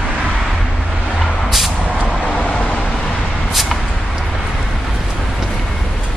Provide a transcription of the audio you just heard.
(no speech)